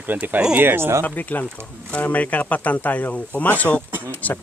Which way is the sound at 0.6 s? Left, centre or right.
Right.